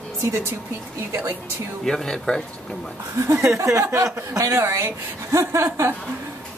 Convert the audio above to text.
See the two peaks? You get like two. You haven't had practice? Never mind. I know, right?